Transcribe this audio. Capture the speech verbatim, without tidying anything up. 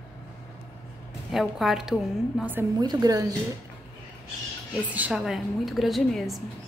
É o quarto um. Nossa, é muito grande esse chalé, é muito grande mesmo.